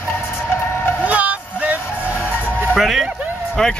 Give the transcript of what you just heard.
Love this. Ready? All right.